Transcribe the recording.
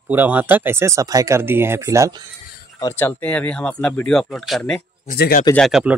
पूरा वहाँ तक ऐसे सफाई कर दिए हैं फिलहाल। और चलते हैं अभी हम अपना वीडियो अपलोड करने, उस जगह पे जाकर अपलोड।